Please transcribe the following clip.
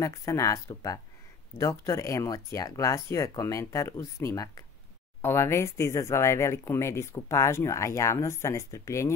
Sa nastupa. Doktor emocija, glasio je komentar uz snimak. Ova vest izazvala je veliku medijsku pažnju, a javnost sa nestrpljenjem.